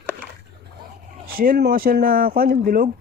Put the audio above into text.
Shell, mga shell na kwan, yung bilog.